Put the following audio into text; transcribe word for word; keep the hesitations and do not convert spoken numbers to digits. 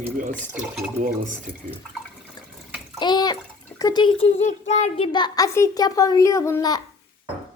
Gibi asit yapıyor. Doğal asit yapıyor. Ee, kötü içecekler gibi asit yapabiliyor bunlar.